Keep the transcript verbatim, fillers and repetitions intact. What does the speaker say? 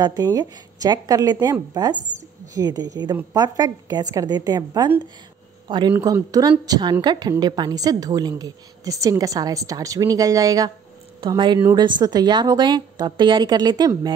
जाते हैं ये। चेक कर लेते हैं, बस ये देखिए एकदम परफेक्ट। गैस कर देते हैं बंद और इनको हम तुरंत छान कर ठंडे पानी से धो लेंगे, जिससे इनका सारा स्टार्च भी निकल जाएगा। तो हमारे नूडल्स तो तैयार हो गए हैं। तो अब तैयारी कर लेते हैं।